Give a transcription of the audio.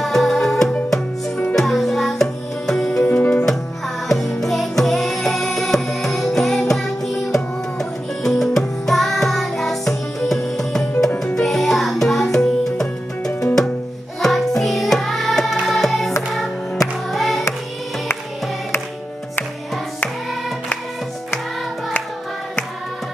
שוב בדרכים, האם כקדם יכירוני האנשים והפרחים. רק תפילה אשא, או אלי אלי, שהשמש תבוא עליי.